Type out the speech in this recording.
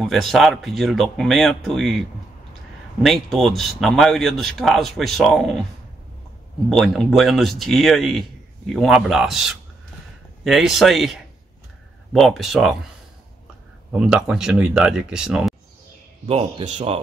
Conversaram, pediram documento e nem todos. Na maioria dos casos foi só um buenos dias e um abraço. E é isso aí. Bom, pessoal, vamos dar continuidade aqui, senão... Bom, pessoal,